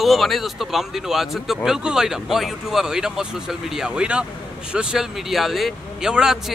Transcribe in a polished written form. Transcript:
हो भने जस्तो भ्रम दिनुभएको छ, त्यो बिल्कुल होइन। म युट्युबर होइन, म सोसियल मिडिया होइन। सोसियल मिडियाले एउटा।